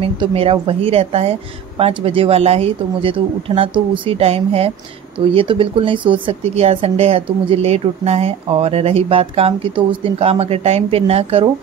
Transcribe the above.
तो मेरा वही रहता है 5 बजे वाला ही, तो मुझे तो उठना तो उसी टाइम है। तो ये तो बिल्कुल नहीं सोच सकती कि आज संडे है तो मुझे लेट उठना है। और रही बात काम की, तो उस दिन काम अगर टाइम पे ना करो।